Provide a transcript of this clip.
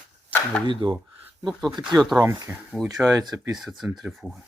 На відео. Ну, тобто такі от рамки, виходить, після центрифуги.